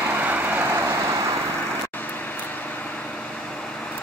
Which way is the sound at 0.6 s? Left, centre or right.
Right.